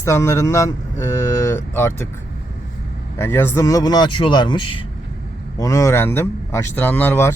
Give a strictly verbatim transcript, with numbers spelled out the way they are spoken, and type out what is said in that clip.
Asistanlarından e, artık yani yazılımla bunu açıyorlarmış. Onu öğrendim. Açtıranlar var.